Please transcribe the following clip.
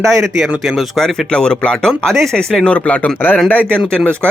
2280 square ஃபீட்ல ஒரு பிளாட்டும், அதே சைஸ்ல இன்னொரு பிளாட்டும், அதாவது 2280 ஸ்கொயர்.